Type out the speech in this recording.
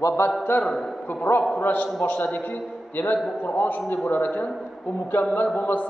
Va battar ko'proq kurashishni boshladiki, demak bu Qur'on shunday bo'lar ekan, bu mukammal bo'lmasa.